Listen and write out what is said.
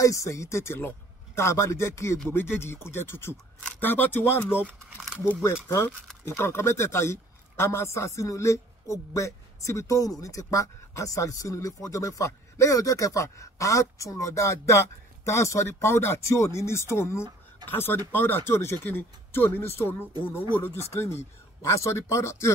Àìsàn yìí tètè lọ tá a bá lè jẹ́ kí egbò méjèèjì yìí kó jẹ́ tútù. Tá a bá ti wá lọ gbogbo ẹ̀ tán, nǹkan mẹ́tẹ̀ẹ̀ta yìí, a máa sá sínú ilé kó gbẹ síbi tó òrùn ní ti pa. A sá sínú ilé fún ọjọ́ 6. Lẹ́yìn ọjọ́ kẹfà, a tún lọ dáadáa, tá a sọ di powder tí ò ní ní stone nú. A sọ di powder tí ò ní ṣe kíni, tí ò ní ní stone nú. Òun ló ń wò lójú screen yìí. Wàá sọ di powder tí.